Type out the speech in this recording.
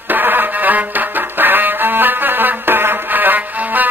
(no speech)